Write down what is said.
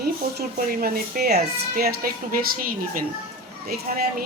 প্রচুর পরিমাণে পেঁয়াজটা একটু বেশিই নেবেন। তো এখানে আমি